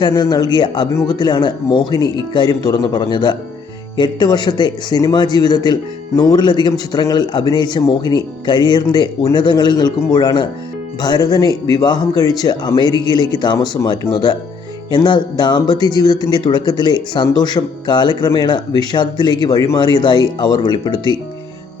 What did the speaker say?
Channel നൽകിയ അഭിമുഖത്തിലാണ് മോഹിനി ഇക്കാര്യം തുറന്നു പറഞ്ഞത്. 8 വർഷത്തെ സിനിമാ ജീവിതത്തിൽ 100-ലധികം ചിത്രങ്ങളിൽ അഭിനയിച്ച മോഹിനി കരിയറിന്റെ ഉന്നതങ്ങളിൽ നിൽക്കുമ്പോഴാണ് ഭരതനെ വിവാഹം കഴിച്ച് അമേരിക്കയിലേക്ക് താമസം മാറ്റുന്നത്. എന്നാൽ ദാമ്പത്യ ജീവിതത്തിന്റെ തുടക്കത്തിലെ സന്തോഷം കാലക്രമേണ വിഷാദത്തിലേക്ക് വഴിമാറിയതായി അവർ വെളിപ്പെടുത്തി.